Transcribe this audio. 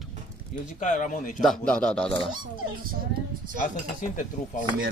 Eu zic că aia Ramon e cea mai bună. Da. Asta se simte trufa. Cum e.